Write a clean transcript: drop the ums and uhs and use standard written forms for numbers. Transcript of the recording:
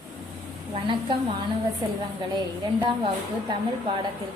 வணக்கம் மாணவ செல்வங்களே, இரண்டாம் வகுப்பு தமிழ் பாடத்திற்கு.